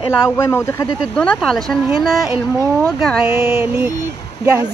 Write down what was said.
العوامه ودي خدت الدونات علشان هنا الموج عالي. جاهزين؟